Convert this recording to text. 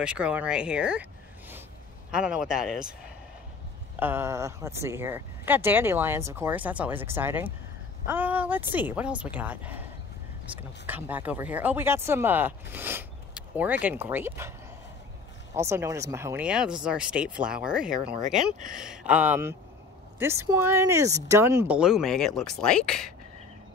Bush growing right here. I don't know what that is. Let's see here. Got dandelions, of course. That's always exciting. Let's see. What else we got? I'm just gonna come back over here. Oh, we got some Oregon grape, also known as Mahonia. This is our state flower here in Oregon. This one is done blooming, it looks like.